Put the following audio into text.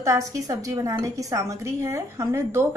आज की सब्जी बनाने की सामग्री है, हमने 2